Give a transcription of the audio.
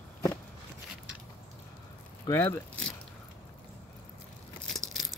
Grab it.